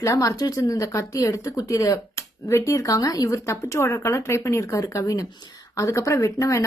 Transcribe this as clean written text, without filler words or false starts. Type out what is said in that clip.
மறைச்சு வச்சிருந்த இந்த கத்தி எடுத்து குத்தி வெட்டியிருக்காங்க. இவர் தப்பிச்சு ஓடுறதுக்கெல்லாம் ட்ரை பண்ணியிருக்காரு கவின். அதுக்கப்புறம் வெட்டினவன் என்ன